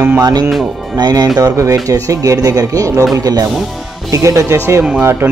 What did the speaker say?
Morning 9 అయ్యేంత వరకు wait చేసి గేట్ దగ్గరికి లోపలికి వెళ్ళాము. టికెట్ వచ్చేసి.